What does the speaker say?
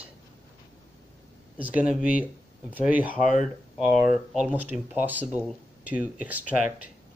It's going to be very hard or almost impossible to extract.